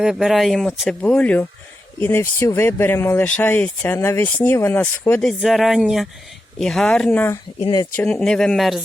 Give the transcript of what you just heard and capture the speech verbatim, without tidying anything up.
Вибираємо цибулю і не всю виберемо, лишається. Навесні вона сходить зарання і гарна, і не, не вимерзає.